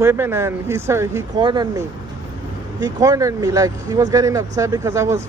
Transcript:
Equipment, and he cornered me. He cornered me like he was getting upset because I was